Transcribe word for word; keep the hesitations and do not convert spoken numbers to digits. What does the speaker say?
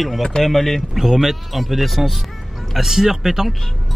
On va quand même aller remettre un peu d'essence à six heures pétantes.